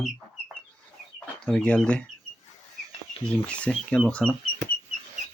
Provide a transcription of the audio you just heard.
Tabii geldi. Bizimkisi. Gel bakalım.